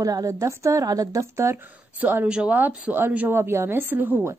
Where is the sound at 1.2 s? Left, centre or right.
Right.